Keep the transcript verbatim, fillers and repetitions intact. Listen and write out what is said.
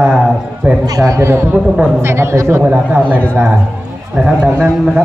เป็นการเจริญพระพุทธมนต์นะครับในช่วงเวลาเก้านาฬิกา นะครับดังนั้นนะครับ